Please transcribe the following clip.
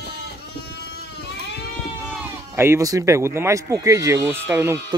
Aí você me pergunta, mas por que, Diego, você está dando